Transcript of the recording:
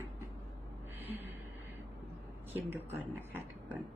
ชิมดูก่อนนะคะทุกคน